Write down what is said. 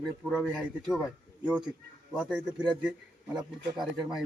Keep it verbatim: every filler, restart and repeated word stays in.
पुरावे ह्या इथे ठेव आहे व्यवस्थित. तू आता इथे फिर्याद दे, मला पुढचा कार्यक्रम आहे.